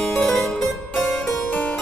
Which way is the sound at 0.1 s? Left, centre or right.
Centre.